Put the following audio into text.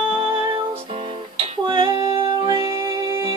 Weary.